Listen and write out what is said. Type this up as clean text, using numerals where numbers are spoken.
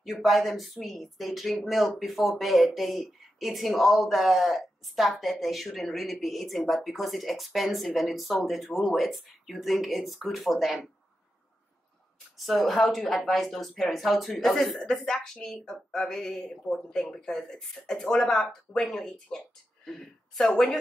You buy them sweets, they drink milk before bed, they eating all the stuff that they shouldn't really be eating, but because it's expensive and it's sold at Woolworths, you think it's good for them. So how do you advise those parents? This is actually a really important thing, because it's all about when you're eating it. Mm-hmm. So when you're